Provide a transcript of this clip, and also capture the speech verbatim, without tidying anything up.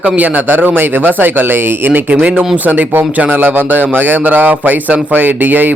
வணக்கம் எனதருமை விவசாயிகளை, இன்னைக்கு மீண்டும் சந்திப்போம் சேனலை வந்து Mahindra five seven five D I.